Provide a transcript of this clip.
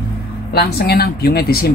Langsung nang biunge disimpan.